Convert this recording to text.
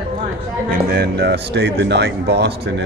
And then stayed the night in Boston.